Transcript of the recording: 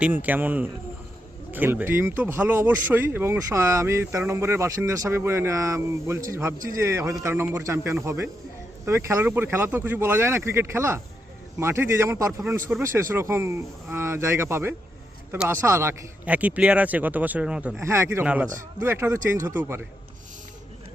Team কেমন খেলবে? Team তো ভালো অবশ্যই, এবং আমি 13 নম্বরের বাসিন্দা হিসাবে বলছি, ভাবছি যে হয়তো 13 নম্বর চ্যাম্পিয়ন হবে। তবে খেলার উপর খেলা তো কিছু বলা যায় না, ক্রিকেট খেলা মাঠে যে যেমন পারফরমেন্স করবে সে সেরকম জায়গা পাবে। তবে আশা রাখি। একই প্লেয়ার আছে গত বছরের মতন? না হ্যাঁ, একই রকম আলাদা? আছে। দু একটা হয়তো চেঞ্জ হতেও পারে।